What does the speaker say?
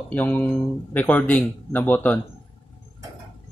Yung recording na button.